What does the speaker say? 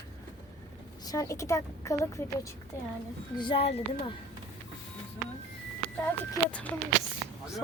Şu an 2 dakikalık video çıktı yani. Güzeldi, değil mi? Birazcık yatalım biz.